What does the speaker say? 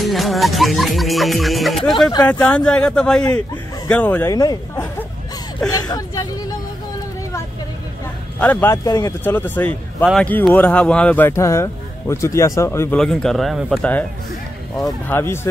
तो कोई पहचान जाएगा तो भाई गर्व हो जाएगी। नहीं जंगली लोगों को लोग नहीं बात करेंगे क्या? अरे बात करेंगे तो चलो तो सही। बाकी वो रहा वहाँ पे बैठा है वो चुतिया सब, अभी ब्लॉगिंग कर रहा है हमें पता है। और भाभी से।